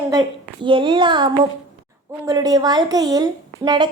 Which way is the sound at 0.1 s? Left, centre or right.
Centre.